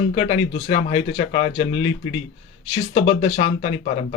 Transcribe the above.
संकट आणि दुसऱ्या महायुद्धाच्या काळात जन्मलेली पिढी शिस्तबद्ध, शांत आणि पारंपरिक.